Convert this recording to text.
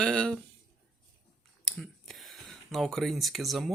На українське замовлення.